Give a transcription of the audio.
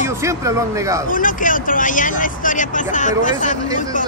Ellos siempre lo han negado. Uno que otro, allá en la historia pasada. Pero esa es